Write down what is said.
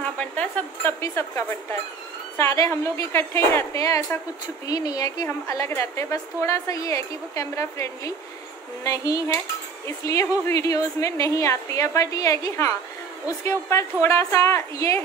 हाँ बनता है सब, तब भी सबका बनता है। सारे हम लोग इकट्ठे ही रहते हैं, ऐसा कुछ भी नहीं है कि हम अलग रहते हैं। बस थोड़ा सा ये है कि वो कैमरा फ्रेंडली नहीं है, इसलिए वो वीडियोस में नहीं आती है। बट ये है कि हाँ उसके ऊपर थोड़ा सा ये।